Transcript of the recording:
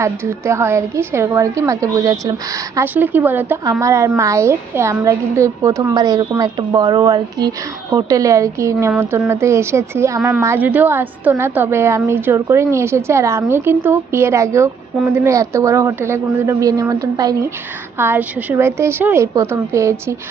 হাত ধুতে হয় আর কি, সেরকম আর কি মাকে বোঝাচ্ছিলাম। আসলে কি বলতো, আমার আর মায়ের আমরা কিন্তু এই প্রথমবার এরকম একটা বড় আর কি হোটেলে আর কি নেমন্তন্নতে এসেছি। আমার মা যদিও আসতো না, তবে আমি জোর করে নিয়ে এসেছি। আর আমিও কিন্তু বিয়ের আগেও কোনোদিনও এত বড় হোটেলে কোনোদিনও বিয়ের নিমন্ত্রণ পাইনি, আর শ্বশুরবাড়িতে এসেও এই প্রথম পেয়েছি।